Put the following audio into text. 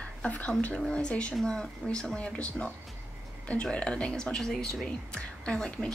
I've come to the realization that recently I've just not enjoyed editing as much as I used to be. I like making